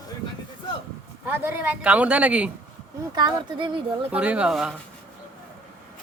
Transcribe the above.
হ্যাঁ, ধরে। কামড় দেয় নাকি? কামড় তো দেবি, ধরলে। ওরে বাবা।